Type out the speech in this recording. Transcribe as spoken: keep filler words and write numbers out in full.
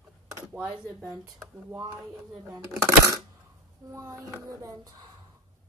Why is it bent? Why is it bent? Why is it bent?